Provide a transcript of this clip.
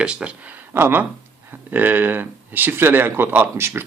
Arkadaşlar. Ama şifreleyen kod 61.